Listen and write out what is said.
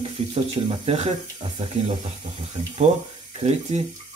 קפיצות של מתכת, הסכין לא תחתוך לכם. פה קריטי.